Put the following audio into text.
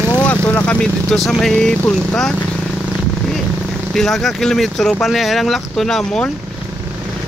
Oh, ato na kami dito sa may punta. Eh, pila ka kilometro pa na ang lakto namon.